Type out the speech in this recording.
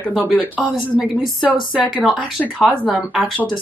And they'll be like, oh, this is making me so sick, and it'll actually cause them actual